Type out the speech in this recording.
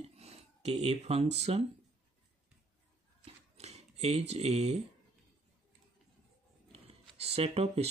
કે a function is a set of.